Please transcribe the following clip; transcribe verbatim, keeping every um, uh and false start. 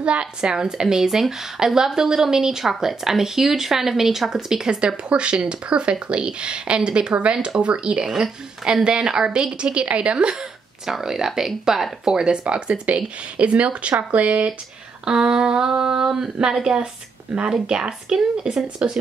That sounds amazing. I love the little mini chocolates. I'm a huge fan of mini chocolates because they're portioned perfectly and they prevent overeating. And then our big ticket item, it's not really that big, but for this box it's big, is milk chocolate, um, Madagas- Madagascan? Isn't it supposed to be